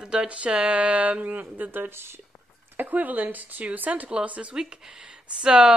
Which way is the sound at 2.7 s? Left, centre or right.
Right.